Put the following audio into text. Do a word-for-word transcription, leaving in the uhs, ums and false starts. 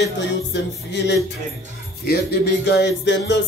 Ghetto youths them feel it. Feel the big guys them no.